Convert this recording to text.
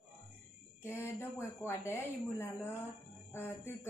ကဲ ဒီပုၢ်ဝဲၢ်ကိးဂၤဒဲး ယမုၢ်လၢ်လၢ သုက